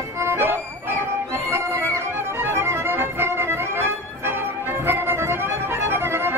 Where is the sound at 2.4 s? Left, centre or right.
Right.